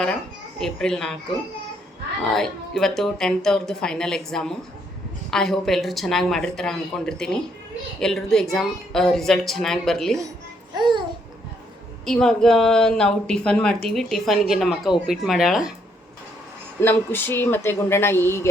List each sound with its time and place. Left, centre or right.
0.6 s speech: centre
2.3 s speech: centre
12.0 s speech: centre
16.8 s speech: centre